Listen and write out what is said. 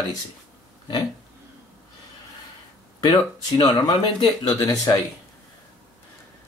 Aparece, ¿eh? Pero si no, normalmente lo tenés ahí.